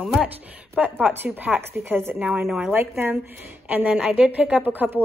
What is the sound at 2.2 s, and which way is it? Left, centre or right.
Speech, right.